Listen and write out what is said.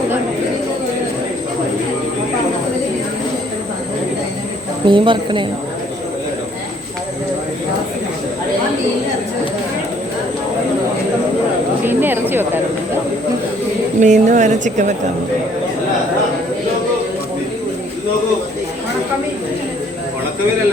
മീൻ വറക്കണേ. മീനിനെ ഇറച്ചി വെക്കാറുണ്ട്. മീനിന് പകരം ചിക്കൻ വെക്കാം.